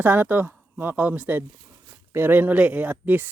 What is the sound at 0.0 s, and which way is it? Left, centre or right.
Speech, right.